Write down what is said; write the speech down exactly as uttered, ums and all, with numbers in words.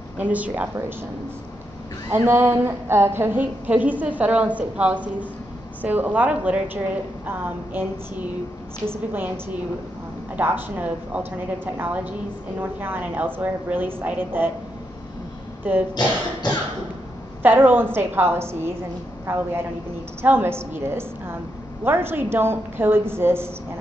Industry operations. And then uh, cohe- cohesive federal and state policies. So a lot of literature um, into, specifically into um, adoption of alternative technologies in North Carolina and elsewhere have really cited that the federal and state policies, and probably I don't even need to tell most of you this, um, largely don't coexist in